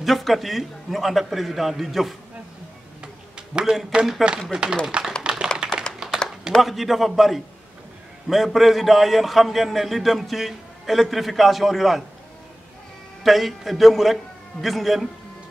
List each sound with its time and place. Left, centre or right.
0.0 s a man's voice: centre
3.0 s a sound: right
4.0 s speech: right
4.4 s speech: centre
5.2 s a sound: right
6.6 s a man's voice: centre
13.2 s a man's voice: centre